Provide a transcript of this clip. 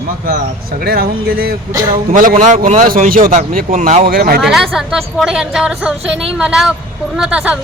मग सगळे राहून गेले, कुठे राहून गेले? तुम्हाला कोणाला संशय होता, म्हणजे कोण नाव वगैरे माहिती आहे? मला संतोष पोड यांच्यावर संशय नाही, मला पूर्ण तसा.